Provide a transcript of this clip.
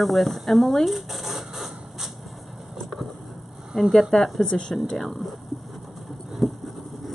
With Emily and get that position down.